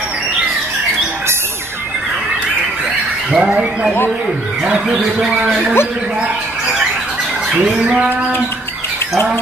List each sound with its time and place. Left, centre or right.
3.3 s speech: centre
4.6 s speech: centre
7.5 s a sound: centre